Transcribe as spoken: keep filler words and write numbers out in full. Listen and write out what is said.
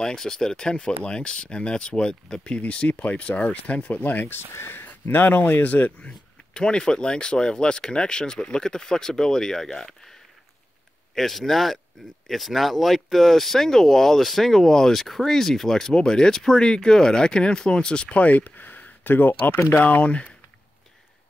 Lengths instead of ten foot lengths, and that's what the P V C pipes are, is ten foot lengths. Not only is it twenty foot lengths, so I have less connections, but look at the flexibility I got. It's not, it's not like the single wall. The single wall is crazy flexible, but it's pretty good. I can influence this pipe to go up and down.